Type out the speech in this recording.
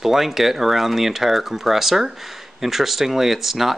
Blanket around the entire compressor. Interestingly, it's not